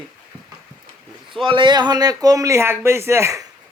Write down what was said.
চলে এখানে কমলি হাক বেইছে।